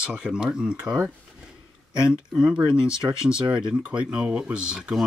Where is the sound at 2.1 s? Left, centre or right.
Centre.